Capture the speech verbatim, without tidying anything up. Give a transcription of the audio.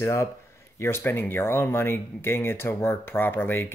It up. You're spending your own money getting it to work properly.